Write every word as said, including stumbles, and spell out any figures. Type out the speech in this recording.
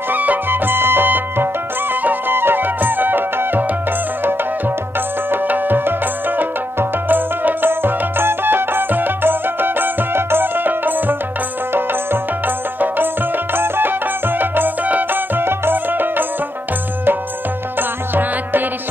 বাসাতের।